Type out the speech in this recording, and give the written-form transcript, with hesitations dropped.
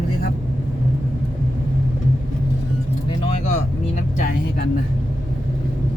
เลยครับ น้อยๆก็มีน้ำใจให้กันนะ